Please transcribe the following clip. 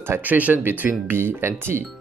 Titration between B and T.